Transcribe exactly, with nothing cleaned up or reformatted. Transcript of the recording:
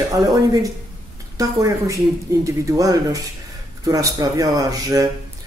Ale oni mieli taką jakąś indywidualność, która sprawiała, że